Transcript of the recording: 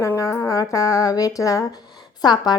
நாங்கள் வீட்டில் சாப்பாடு.